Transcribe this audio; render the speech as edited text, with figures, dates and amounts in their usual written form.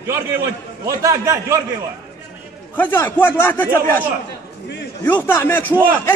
Дёргай его. Вот так, да, дёргай его. Хозяин, ког латта ца беш. Юхтахь мегаш ву,